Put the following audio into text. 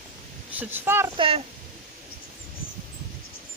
3/4.